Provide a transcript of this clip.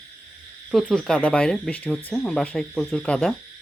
প্রচুর কাদা বাইরে, বৃষ্টি হচ্ছে, আমার বাসায় প্রচুর কাদা।